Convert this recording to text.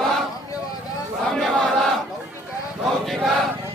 సామ్యవాద.